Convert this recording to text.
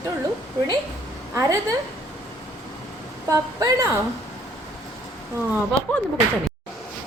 ഉള്ളൂ. രുണി, ആരത്? പപ്പണോ? ആ, പപ്പ വന്നപ്പോ കൊച്ചാണ്.